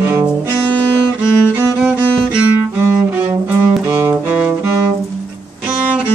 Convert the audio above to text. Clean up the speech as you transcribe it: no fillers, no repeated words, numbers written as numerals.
(no speech)